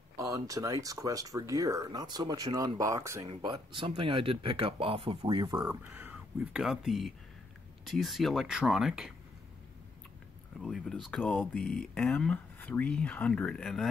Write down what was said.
On tonight's Quest for Gear, not so much an unboxing, but something I did pick up off of Reverb. We've got the TC Electronic, I believe it is called the M300, and